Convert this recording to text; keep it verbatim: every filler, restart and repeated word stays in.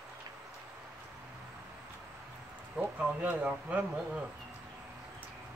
ตกเขาเยอะหรอกแม่เหมือนเออ